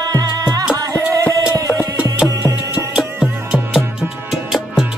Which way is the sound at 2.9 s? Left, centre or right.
Centre.